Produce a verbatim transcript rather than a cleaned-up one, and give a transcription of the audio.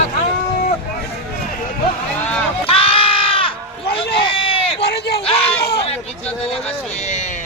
પિંચોતેર.